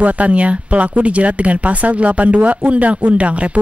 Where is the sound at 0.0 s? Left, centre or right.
Right.